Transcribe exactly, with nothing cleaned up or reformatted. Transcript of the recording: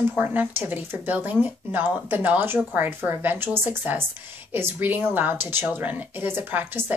Important activity for building the knowledge required for eventual success is reading aloud to children. It is a practice that